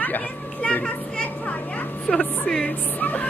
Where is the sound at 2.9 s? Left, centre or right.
Left.